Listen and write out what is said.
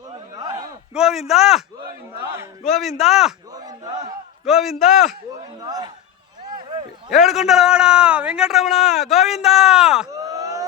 Govinda Govinda Govinda. Edukondalavada Venkataramana Govinda.